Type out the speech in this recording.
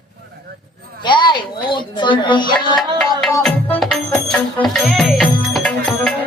ஏய், ஊ சொல்றியா பாப்பா?